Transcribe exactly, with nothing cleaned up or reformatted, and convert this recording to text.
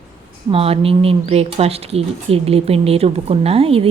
Morning నేను బ్రేక్ఫాస్ట్కి ఇడ్లీ పిండి రుబ్బుకున్నా. ఇది.